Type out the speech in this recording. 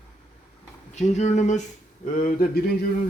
İkinci ürünümüz de birinci ürün.